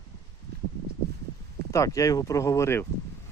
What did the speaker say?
Так, я його проговорив.